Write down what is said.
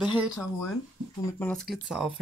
Behälter holen, womit man das Glitzer aufhält.